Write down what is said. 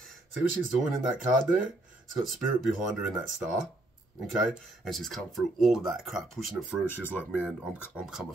See what she's doing in that card there? It's got spirit behind her in that star, okay? And she's come through all of that crap, pushing it through. And she's like, man, I'm coming.